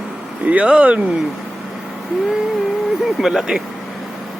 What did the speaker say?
Yun. Malaki.